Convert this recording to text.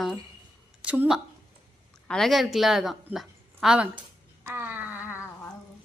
சும்மா அழகா இருக்குல்ல, அதான். இந்தா ஆவாங்க.